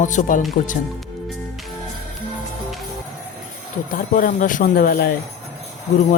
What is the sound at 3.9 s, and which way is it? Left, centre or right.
Speech, left.